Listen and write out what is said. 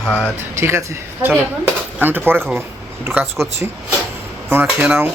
ভাত ঠিক আছে, চলো আমি একটু পরে খাবো, একটু কাজ করছি, তোমরা খেয়ে নাও।